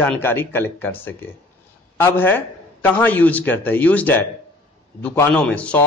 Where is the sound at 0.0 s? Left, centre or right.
Centre.